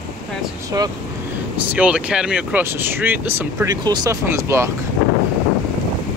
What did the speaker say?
Fancy truck. It's the old academy across the street. There's some pretty cool stuff on this block.